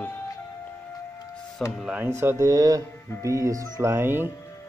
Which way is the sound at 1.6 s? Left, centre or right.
Centre.